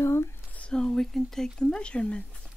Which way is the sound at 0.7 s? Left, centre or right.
Centre.